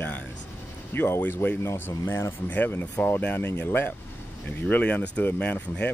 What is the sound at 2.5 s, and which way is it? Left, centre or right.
Speech, left.